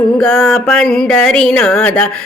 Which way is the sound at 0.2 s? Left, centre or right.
Centre.